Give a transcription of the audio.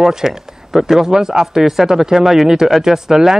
Watching. But because once after you set up the camera, you need to adjust the lens.